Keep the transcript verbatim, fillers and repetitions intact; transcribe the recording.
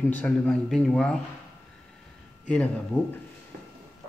Une salle de bain avec baignoire et lavabo.